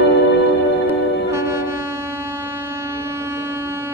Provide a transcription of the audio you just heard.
(no speech)